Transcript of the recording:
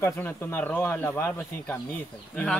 Calzonetona roja, la barba sin camisa. Y una